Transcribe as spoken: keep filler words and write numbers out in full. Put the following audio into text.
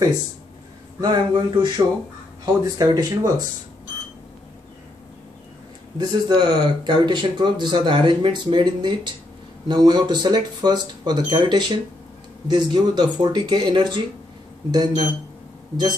Face. Now I am going to show how this cavitation works. This is the cavitation probe. These are the arrangements made in it. Now we have to select first for the cavitation. This gives the forty K energy. Then uh, just